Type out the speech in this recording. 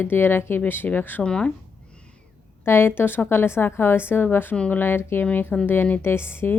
ধুয়ে রাখি বেশিরভাগ সময়। তাই তো সকালে চা খাওয়া হয়েছে, ওই বাসনগুলো আর কি আমি এখন ধুয়ে নিতে এসেছি।